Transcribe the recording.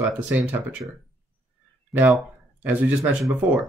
At the same temperature. Now, as we just mentioned before,